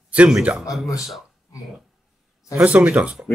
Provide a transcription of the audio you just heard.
全部見た。あ、見ました。もう。林さん見たんですか？